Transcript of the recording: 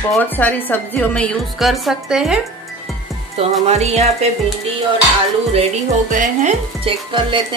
बहुत सारी सब्जियों में यूज कर सकते हैं। तो हमारी यहाँ पे भिंडी और आलू रेडी हो गए हैं। चेक कर लेते।